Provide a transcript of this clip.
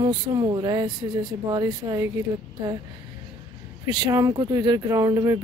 मौसम हो रहा है ऐसे जैसे बारिश आएगी लगता है। फिर शाम को तो इधर ग्राउंड में।